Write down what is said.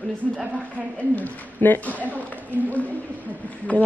Und es nimmt einfach kein Ende. Nee. Es geht einfach in die Unendlichkeit gefühlt. Genau.